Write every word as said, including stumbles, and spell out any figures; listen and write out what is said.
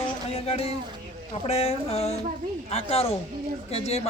અહીં આગળ આપણે અ, આકારો કે જે.